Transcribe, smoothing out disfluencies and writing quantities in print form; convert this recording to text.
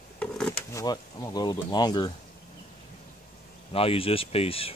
You know what? I'm gonna go a little bit longer, and I'll use this piece.